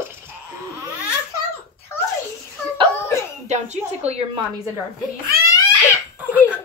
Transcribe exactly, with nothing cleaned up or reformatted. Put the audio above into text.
Come, Toby, come Oh, don't you tickle your mommy's underarm, please.